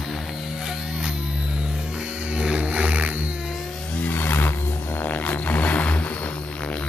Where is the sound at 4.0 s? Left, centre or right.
Left.